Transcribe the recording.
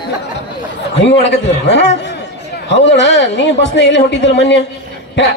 ಹಂಗೆ ಮಾಡಕತ್ತಿದ್ರ? ಹೌದಣ್ಣ, ನೀ ಬಸ್ನ ಎಲ್ಲಿ ಹೊಂಟಿದ್ದಿಲ್ಲ ಮೊನ್ನೆ?